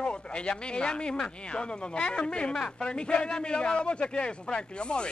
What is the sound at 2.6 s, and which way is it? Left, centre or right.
Speech, centre.